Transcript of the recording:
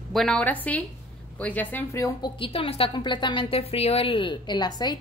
Bueno, ahora sí, pues ya se enfrió un poquito, no está completamente frío el aceite.